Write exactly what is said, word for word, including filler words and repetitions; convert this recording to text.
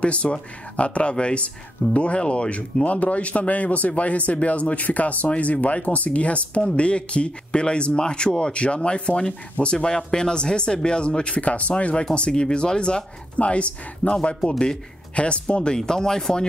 Pessoa através do relógio. No Android também você vai receber as notificações e vai conseguir responder aqui pela smartwatch. Já no iPhone você vai apenas receber as notificações, vai conseguir visualizar, mas não vai poder responder. Então no iPhone